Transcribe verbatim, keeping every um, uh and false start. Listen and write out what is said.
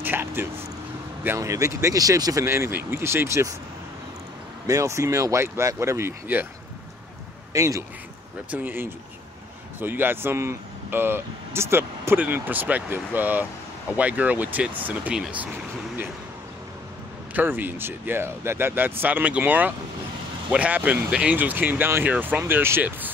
Captive down here. They can, they can shapeshift into anything. We can shapeshift male, female, white, black, whatever you, yeah. Angel, reptilian angels. So you got some, uh, just to put it in perspective, uh, a white girl with tits and a penis. Yeah. Curvy and shit, yeah. That, that, that Sodom and Gomorrah, what happened, the angels came down here from their ships.